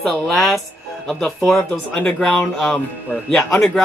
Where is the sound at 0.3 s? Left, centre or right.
Centre.